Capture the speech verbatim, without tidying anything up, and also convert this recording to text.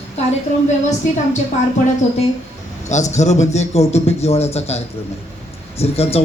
कार्यक्रम व्यवस्थित आमचे पार पडत होते. आज खरं म्हणजे कौटुंबिक जिव्हाळ्याचा कार्यक्रम आहे. श्रीकांतचा.